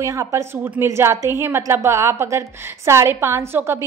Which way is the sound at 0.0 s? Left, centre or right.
Right.